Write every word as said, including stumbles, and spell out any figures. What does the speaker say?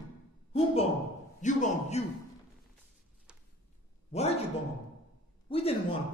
Who bombed? You bombed, you. Why'd you bomb? We didn't want to.